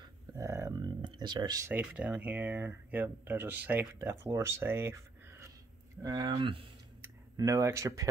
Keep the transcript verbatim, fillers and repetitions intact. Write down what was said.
Um, is there a safe down here? Yep, there's a safe, a floor safe. Um, no extra